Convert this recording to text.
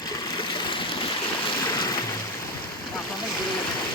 মাছ অনেক দূরে গেছে।